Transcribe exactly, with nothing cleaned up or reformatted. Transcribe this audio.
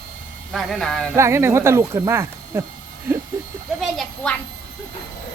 ล่างแน่นา ล่างยังไงหัวตะลุกขึ้นมา จะเป็นอย่ากวน